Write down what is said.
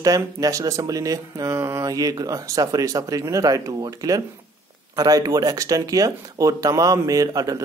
Time national assembly ने ये suffrage में right to vote, clear, right to vote extend किया और तमाम मेल अडल्ट।